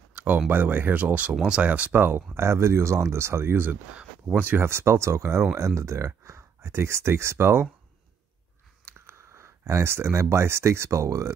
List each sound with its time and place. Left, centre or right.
0.1 s a sound: right
0.5 s speech: right
1.3 s speech: centre; by 7.6 s right
8.8 s speech: right